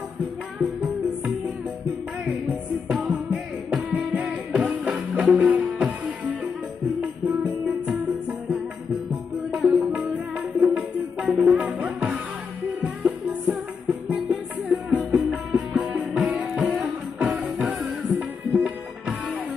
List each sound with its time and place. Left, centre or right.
0.6 s music: centre
2.9 s music: centre
11.8 s music: centre
17.3 s music: centre
17.6 s music: centre